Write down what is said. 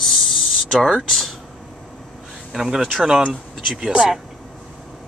Start. And I'm going to turn on the GPS here.